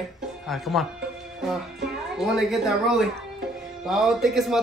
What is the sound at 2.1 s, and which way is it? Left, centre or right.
A man's voice, centre.